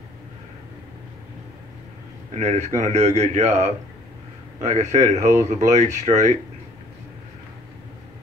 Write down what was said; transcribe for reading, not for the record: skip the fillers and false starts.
And that it's going to do a good job. Like I said, it holds the blade straight.